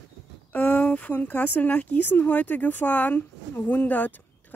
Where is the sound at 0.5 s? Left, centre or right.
Left.